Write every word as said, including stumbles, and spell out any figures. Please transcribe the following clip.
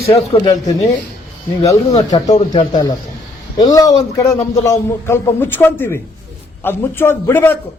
ಸೇರಿಸ್ಕೊಂಡು ಹೇಳ್ತೀನಿ, ನೀವೆಲ್ಲರೂ ನಾವು ಕೆಟ್ಟವ್ರು ಅಂತ ಹೇಳ್ತಾ ಇಲ್ಲ ಸರ್. ಎಲ್ಲ ಒಂದು ಕಡೆ ನಮ್ದು ನಾವು ಮು- ಸ್ವಲ್ಪ ಮುಚ್ಕೊಂತೀವಿ, ಅದು ಮುಚ್ಚೋದು ಬಿಡಬೇಕು.